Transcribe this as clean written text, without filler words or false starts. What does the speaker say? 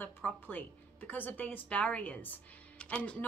Properly because of these barriers and.